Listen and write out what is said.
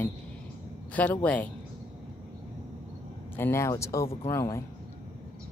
Cut away. And now it's overgrowing.